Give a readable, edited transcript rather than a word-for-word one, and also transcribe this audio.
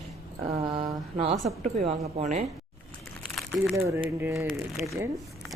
நான் ஆசைப்பட்டு போய் வாங்க போனேன். இதில் ஒரு 2 டஜன்.